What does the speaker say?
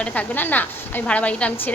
থাকবে না। না, আমি ভাড়া বাড়িটা আমি ছেড়ে।